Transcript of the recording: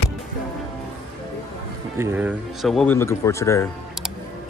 Yeah. So what we looking for today?